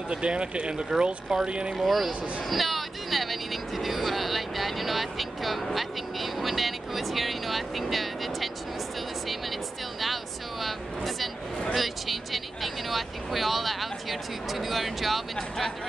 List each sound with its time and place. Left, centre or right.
0.1 s speech: right
1.8 s vehicle: centre
15.3 s speech: centre